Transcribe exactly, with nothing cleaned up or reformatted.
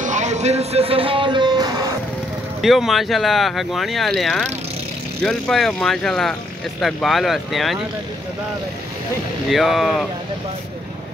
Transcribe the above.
आओ फिर से संभालो। यो माशाल्लाह हगवानी वाले हैं जुल्फा माशाल्लाह इस्तकबाल वास्ते। हाँ जी यो।